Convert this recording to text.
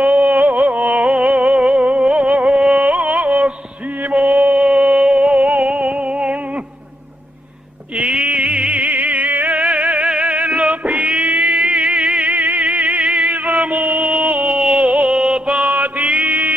Ημών. Η ελπίδ μου πατήρ.